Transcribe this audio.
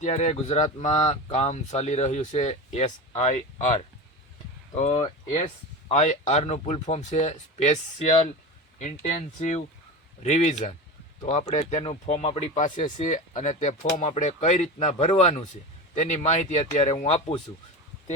અત્યારે ગુજરાતમાં કામ ચાલી રહ્યું છે એસઆઈઆર. તો એસઆઈઆરનું ફૂલ ફોર્મ છે special intensive revision. તો આપણે તેનું ફોર્મ આપણી પાસે છે અને તે ફોર્મ આપણે કઈ રીતના ભરવાનું છે તેની માહિતી અત્યારે હું આપું છું. તે.